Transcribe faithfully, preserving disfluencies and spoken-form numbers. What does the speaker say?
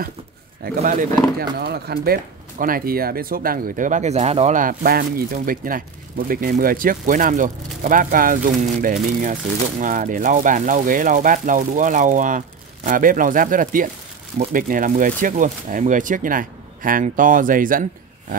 Đấy, các bác lên bên xem nó là khăn bếp. Con này thì bên shop đang gửi tới bác cái giá đó là ba mươi nghìn cho một bịch như này. Một bịch này mười chiếc, cuối năm rồi. Các bác dùng để mình sử dụng để lau bàn, lau ghế, lau bát, lau đũa, lau bếp, lau giáp rất là tiện. Một bịch này là mười chiếc luôn. Đấy, mười chiếc như này. Hàng to dày dẫn.